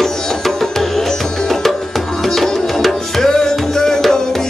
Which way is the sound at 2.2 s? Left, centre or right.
Centre.